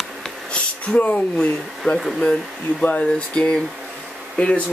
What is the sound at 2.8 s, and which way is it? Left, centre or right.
Speech, left.